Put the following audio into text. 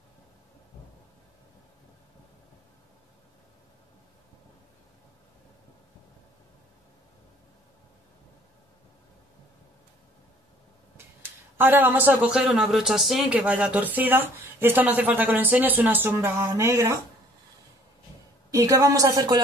Ahora vamos a coger una brocha así, que vaya torcida. Esto no hace falta que lo enseñe, es una sombra negra. ¿Y qué vamos a hacer con la